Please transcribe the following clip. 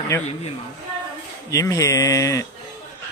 饮品吗？饮品。